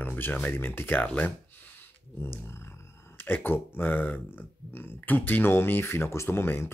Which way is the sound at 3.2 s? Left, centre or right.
Left.